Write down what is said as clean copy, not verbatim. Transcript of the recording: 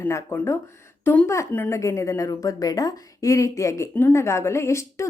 ಹಾಕ್ಕೊಂಡು ತುಂಬ ನುಣ್ಣಗೇನು ಇದನ್ನು ರುಬ್ಬೋದು ಬೇಡ. ಈ ರೀತಿಯಾಗಿ ನುಣ್ಣಗಾಗೋಲ್ಲ. ಎಷ್ಟು.